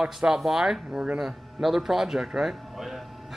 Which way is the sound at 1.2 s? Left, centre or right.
Centre.